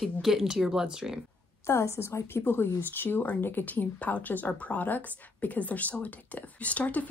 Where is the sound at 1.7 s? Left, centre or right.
Left.